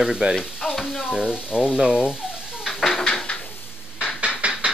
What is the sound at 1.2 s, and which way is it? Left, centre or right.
Frying, right.